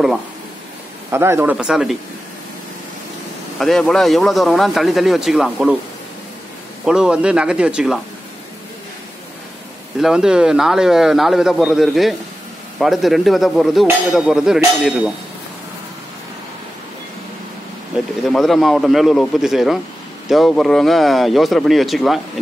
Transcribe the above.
போடலாம். அதான் இதோட ஸ்பெஷாலிட்டி. அதே போல் எவ்வளோ தூரம் வேணாலும் தள்ளி தள்ளி வச்சுக்கலாம். கொழு வந்து நகர்த்தி வச்சுக்கலாம். இதில் வந்து நாலு விதை போடுறது இருக்குது. அடுத்து 2 விதை போடுறது, 1 விதை போடுறது ரெடி பண்ணிகிட்டு இருக்கோம். ரைட். இது மதுரை மாவட்டம் மேலூரில் உற்பத்தி செய்கிறோம். தேவைப்படுறவங்க யோசனை பண்ணி வச்சுக்கலாம்.